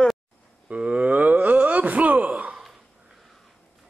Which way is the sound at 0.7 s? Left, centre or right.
Right.